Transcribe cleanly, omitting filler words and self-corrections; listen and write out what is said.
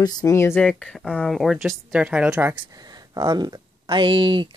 Music, or just their title tracks. I